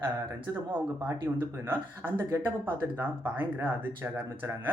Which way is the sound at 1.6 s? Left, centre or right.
Right.